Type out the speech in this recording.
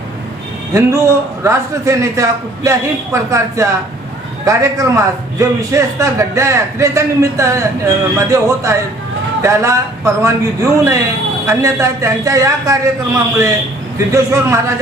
हिंदू राष्ट्रसेनेच्या कुठल्याही प्रकारच्या कार्यक्रमास, जे विशेषतः गड्ड्या यात्रेच्या निमित्तामध्ये होत आहेत, त्याला परवानगी देऊ नये. अन्यथा त्यांच्या या कार्यक्रमामुळे सिद्धेश्वर महाराज.